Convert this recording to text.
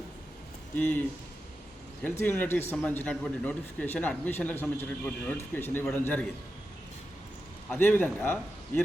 ఈ హెల్త్ యూనివర్సిటీకి సంబంధించినటువంటి నోటిఫికేషన్, అడ్మిషన్లకు సంబంధించినటువంటి నోటిఫికేషన్ ఇవ్వడం జరిగింది. అదేవిధంగా ఈ